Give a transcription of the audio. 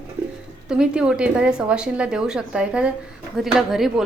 तुम्ही ती ओटी एखाद्या सवाशीणला देऊ शकता, एखाद्या तिला घरी.